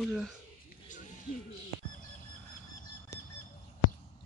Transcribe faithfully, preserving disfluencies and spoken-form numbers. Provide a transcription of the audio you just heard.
Rồi.